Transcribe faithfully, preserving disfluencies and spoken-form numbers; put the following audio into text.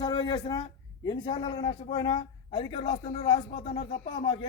Survey చేసినా, ఎన్నిసార్లు నష్టపోయినా అధికారులు వస్తున్నారు, రాసిపోతున్నారు తప్ప మాకు.